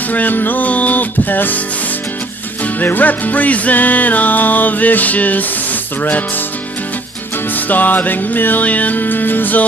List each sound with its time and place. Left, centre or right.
0.1 s music: left
2.6 s music: left
7.5 s music: left